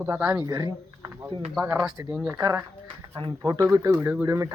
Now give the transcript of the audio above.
आता आम्ही घरी. तुम्ही बघा, रस्त्यात एन्जॉय करा आणि फोटो बिटो, व्हिडिओ व्हिडिओ मी.